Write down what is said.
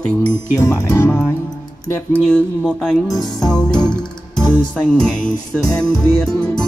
Tình kia mãi mãi đẹp như một ánh sao đêm, thư xanh ngày xưa em viết.